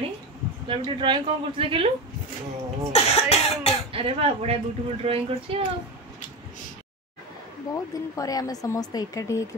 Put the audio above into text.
ଲବିଟି drawing କ'ଣ କରୁଛୁ ଦେଖିଲୁ? ଆରେ ବା, ବଢ଼ିଆ ବ୍ୟୁଟିଫୁଲ୍ ଡ୍ରଇଂ କରୁଛି ଆଉ। ବହୁତ ଦିନ ପରେ ଆମେ ସମସ୍ତେ ଏକାଠି ହେଇକି।